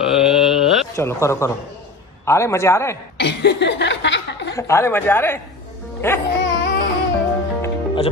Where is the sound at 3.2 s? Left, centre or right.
Left.